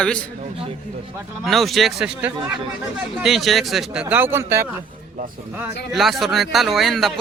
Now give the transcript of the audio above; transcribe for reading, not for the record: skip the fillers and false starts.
22 961 361. गाव कोणतं आहे आपलं? लासूर, तालुका इंदापूर.